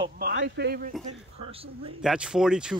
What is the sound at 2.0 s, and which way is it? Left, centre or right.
Speech, centre.